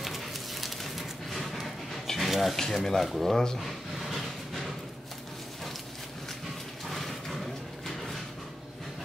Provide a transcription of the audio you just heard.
Tirar aqui a milagrosa.